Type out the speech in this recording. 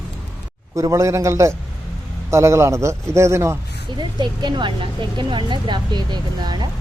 കുരുമുളക് ഇനങ്ങളുടെ തലകളാണിത്. ഇതേതിനോ? ഇത് തെക്കൻ 1 ഗ്രാഫ്റ്റ് ചെയ്തേക്കുന്നതാണ്.